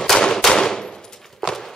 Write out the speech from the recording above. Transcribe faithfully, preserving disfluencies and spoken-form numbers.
(no speech)